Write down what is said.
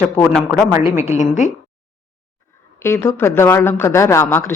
పూర్ణం కూడా మళ్ళీ మిగిలింది. ఏదో పెద్దవాళ్ళం కదా, రామకృష్ణ.